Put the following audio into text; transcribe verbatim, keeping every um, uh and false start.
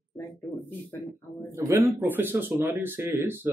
Like to deepen our... When Professor Sonali says